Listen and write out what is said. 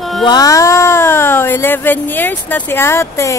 Wow! 11 years na si ate.